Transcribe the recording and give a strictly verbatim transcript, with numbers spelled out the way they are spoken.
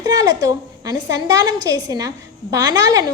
మంత్రాలతో అనుసంధానం చేసిన బాణాలను.